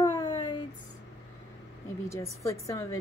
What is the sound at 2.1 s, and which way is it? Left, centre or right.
Speech, centre.